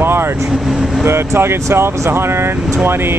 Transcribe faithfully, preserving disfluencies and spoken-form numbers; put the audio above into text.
Barge. The tug itself is one hundred twenty.